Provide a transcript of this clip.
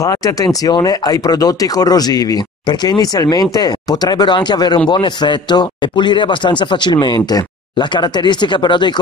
Fate attenzione ai prodotti corrosivi, perché inizialmente potrebbero anche avere un buon effetto e pulire abbastanza facilmente. La caratteristica però dei